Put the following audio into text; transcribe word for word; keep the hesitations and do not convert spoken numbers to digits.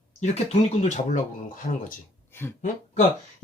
이렇게 독립군들 잡으려고 하는 거지. 응? 그러니까.